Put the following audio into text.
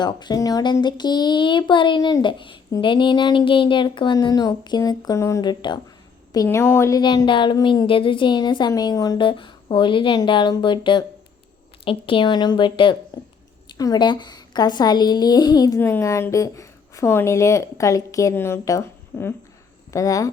ഡോക്ടറിനോട് എന്തൊക്കെയോ പറയുന്നുണ്ട്. എന്റെ അനിയനാണെങ്കിൽ അതിന്റെ ഇടയ്ക്ക് വന്ന് നോക്കി നിൽക്കണുണ്ട് കേട്ടോ. പിന്നെ ഓല് രണ്ടാളും എന്റേത് ചെയ്യുന്ന സമയം കൊണ്ട് ഓല് രണ്ടാളും പോയിട്ട് ഇക്കയോനും പോയിട്ട് അവിടെ കസാലയിൽ ഇരുന്നെങ്ങാണ്ട് ഫോണിൽ കളിക്കായിരുന്നു കേട്ടോ. അപ്പോൾ അതാ.